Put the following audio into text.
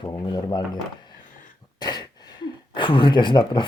Bo my normalnie. Kurde, naprawdę.